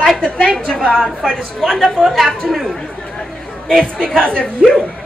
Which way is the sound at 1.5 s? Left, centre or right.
Centre.